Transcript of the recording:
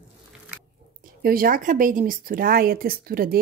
Eu já acabei de misturar e a textura dele